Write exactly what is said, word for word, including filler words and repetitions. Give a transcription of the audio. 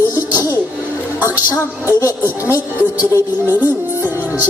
Belli ki akşam eve ekmek götürebilmenin sevinci.